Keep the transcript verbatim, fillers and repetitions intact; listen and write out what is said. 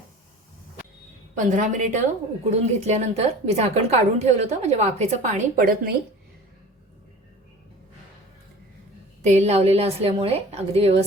पंधरा मिनिटं उकडून घेतल्यानंतर मी झाकण काढून ठेवलं होतं, म्हणजे वाफेचं पाणी पडत नाही. तेल लावलेलं असल्यामुळे अगदी व्यवस्थित.